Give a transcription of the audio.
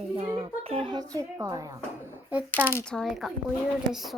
이렇게 해줄 거예요. 일단 저희가 우유를.